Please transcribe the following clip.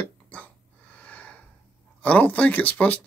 I don't think it's supposed.